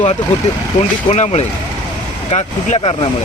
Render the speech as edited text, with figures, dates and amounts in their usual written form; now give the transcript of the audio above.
वाहतूक होते कोंडी कोणामुळे का, कुठल्या कारणामुळे?